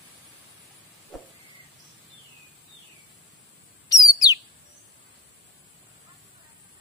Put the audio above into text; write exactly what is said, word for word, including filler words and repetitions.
(no speech)